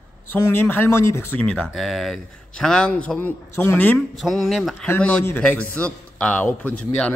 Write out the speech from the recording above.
송림 할머니 백숙입니다. 예, 장항 송림 송림 할머니 백숙 오픈 준비하는.